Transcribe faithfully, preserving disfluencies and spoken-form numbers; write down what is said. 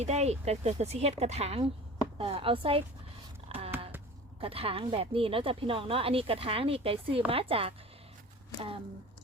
ได้ก็ก็ก็สิเฮ็ดกระถางเอ่อเอาใส่ อ่ากระถางแบบนี้เนาะจ้ะพี่น้องเนาะอันนี้กระถางนี่ไก่ซื้อมาจาก อ่า